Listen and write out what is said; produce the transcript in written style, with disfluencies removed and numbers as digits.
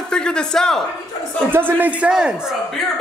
Figure this out. It doesn't make sense.